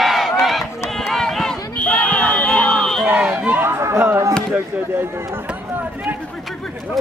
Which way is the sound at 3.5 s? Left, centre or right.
Right.